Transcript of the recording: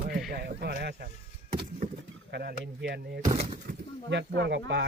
ได้เอาพอแล้วซั่น ขนาดเห็นเฮียนนี่ ยัดบ่วงกับปลา